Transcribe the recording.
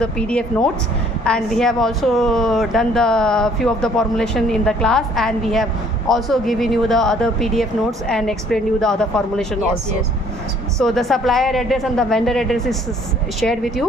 The PDF notes, and we have also done the few of the formulation in the class, and we have also given you the other PDF notes and explained you the other formulation also. Yes. So the supplier address and the vendor address is shared with you.